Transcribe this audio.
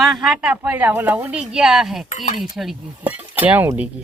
હાટા પડ્યા, ઓલા ઉડી ગયા હે, કીડી સડી ગયું છે. ક્યાં ઉડી ગઈ?